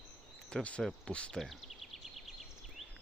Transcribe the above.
Це все пусте.